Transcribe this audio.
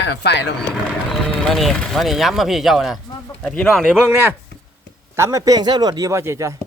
ไฟลง มานี่มานี่ย้ำมาพี่เจ้านะให้พี่น้องได้เบิ่งเนี่ย ตำไม่เป้งใส่รวดดีบ่เจ๊จ้อย